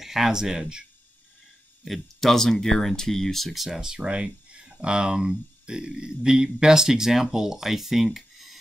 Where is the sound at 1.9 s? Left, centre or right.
Centre.